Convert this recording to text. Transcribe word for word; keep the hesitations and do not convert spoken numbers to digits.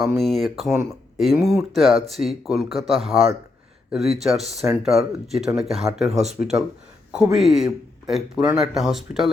আমি এখন এই মুহূর্তে আছি কলকাতা heart research centre, যেটা নাকি হার্টের হসপিটাল। খুবই এক পুরানো একটা হসপিটাল।